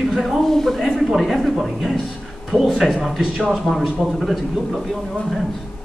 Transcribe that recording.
People say, oh, but everybody, everybody, yes. Paul says, I've discharged my responsibility. Your blood be on your own hands.